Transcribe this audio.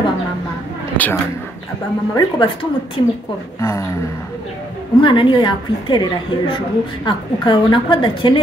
Abamama Cyane. Abamama ariko bafite umutima ukomeye. Umwana niyo yakwiterera hejuru, ukabona ko adakeneye.